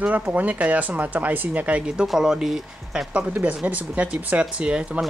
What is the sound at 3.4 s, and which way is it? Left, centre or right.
Speech, right.